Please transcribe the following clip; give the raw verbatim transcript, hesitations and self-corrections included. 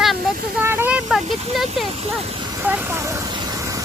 आंब्याचं झाड हे बघितलंच आहेत ना, पण.